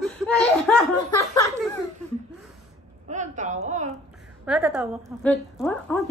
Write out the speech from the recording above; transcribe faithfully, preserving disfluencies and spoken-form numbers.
Walang tawa. Wala tatawa ko. Good. What? Oh,